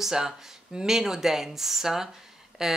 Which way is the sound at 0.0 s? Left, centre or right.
Centre.